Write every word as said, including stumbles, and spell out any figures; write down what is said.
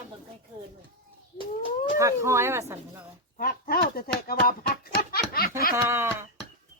เบิ่งกลางคืน ผักห้อยว่าสั่นพี่น้อง ผักเท่าแต่แท้ก็ว่าผัก